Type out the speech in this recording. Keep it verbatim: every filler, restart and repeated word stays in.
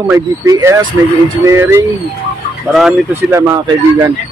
May D P S, may engineering. Marami to sila mga kaibigan.